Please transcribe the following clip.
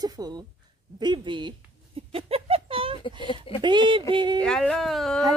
Beautiful Bibi. Bibi. Hello.